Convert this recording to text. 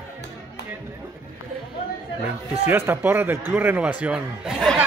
La entusiasta porra del Club Renovación.